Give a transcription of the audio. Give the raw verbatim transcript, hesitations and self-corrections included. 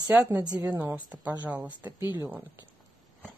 На девяносто, пожалуйста, пеленки.